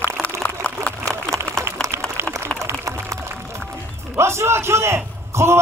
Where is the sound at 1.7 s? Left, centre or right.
Right.